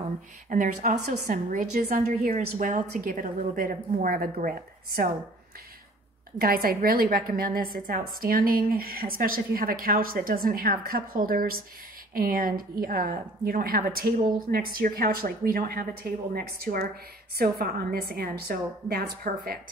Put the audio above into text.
And there's also some ridges under here as well to give it a little bit of more of a grip. So guys, I'd really recommend this. It's outstanding, especially if you have a couch that doesn't have cup holders and you don't have a table next to your couch, like we don't have a table next to our sofa on this end. So that's perfect.